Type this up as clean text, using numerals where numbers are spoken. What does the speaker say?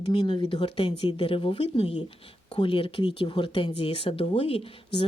Відміну від гортензії деревовидної, колір квітів гортензії садової.